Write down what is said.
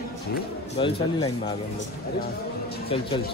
Girls वाली line में आ गए हम लोग। चल चल।